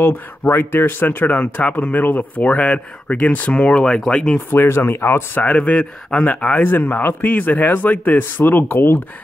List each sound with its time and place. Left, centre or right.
0.0 s speech: left; by 4.4 s centre
4.5 s speech: left
5.4 s speech: centre